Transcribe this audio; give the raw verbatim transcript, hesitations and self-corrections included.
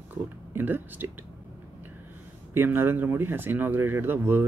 Court in the state. P M Narendra Modi has inaugurated the world.